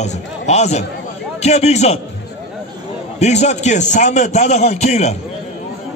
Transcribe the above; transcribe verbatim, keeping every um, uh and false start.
Hozir. Hozir. Ke Bekzod. Bekzod ke, Sami, Dadaxon kelinglar.